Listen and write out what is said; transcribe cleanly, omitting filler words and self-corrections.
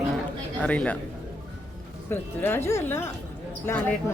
അറിയില്ല. പൃഥ്വിരാജും അല്ല, ലാലേട്ടനും.